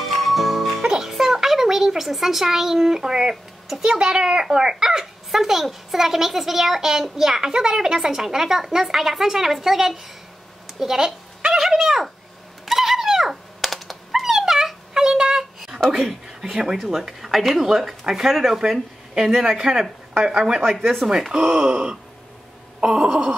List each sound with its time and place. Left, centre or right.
0.0 s music: centre
0.8 s a sound: centre
3.6 s a child's voice: centre
10.7 s a sound: centre
12.6 s dog: centre
15.0 s a sound: centre
15.9 s a child's voice: centre
20.6 s speech: centre
21.0 s a child's voice: centre
21.3 s speech: right